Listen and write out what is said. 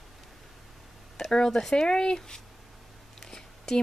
The Earl the Fairy.